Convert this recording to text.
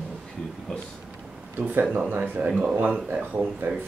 Okay, because Too fat not nice leh. I got one at home very.